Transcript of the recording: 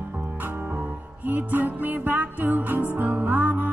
He took me back to East Atlanta.